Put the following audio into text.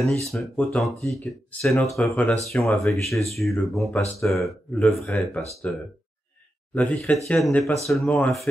Christianisme authentique, c'est notre relation avec Jésus, le bon pasteur, le vrai pasteur. La vie chrétienne n'est pas seulement un